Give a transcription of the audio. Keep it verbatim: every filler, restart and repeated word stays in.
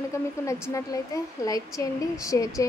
కనుక మీకు నచ్చినట్లయితే లైక్ చేయండి, షేర్ చేయండి.